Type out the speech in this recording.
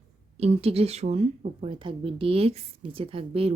Integration, উপরে থাকবে dx, নিচে থাকবে।